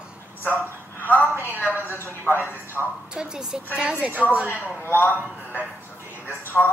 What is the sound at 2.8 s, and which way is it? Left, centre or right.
Speech, centre.